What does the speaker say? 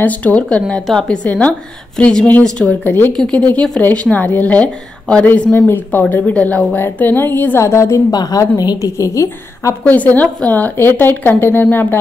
Store करना है तो आप इसे ना फ्रिज में ही स्टोर करिए, क्योंकि देखिए फ्रेश नारियल है और इसमें मिल्क पाउडर भी डला हुआ है, तो है ना ये ज़्यादा दिन बाहर नहीं टिकेगी। आपको इसे ना air tight container में आप डाल।